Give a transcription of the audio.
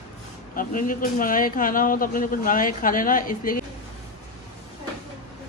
अपने लिए कुछ मंगाए खाना हो तो अपने लिए कुछ मंगाए खा लेना, इसलिए।